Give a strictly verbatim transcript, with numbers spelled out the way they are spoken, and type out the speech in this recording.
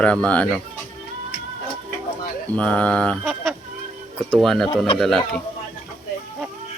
Para maano, makutuan na to ng lalaki.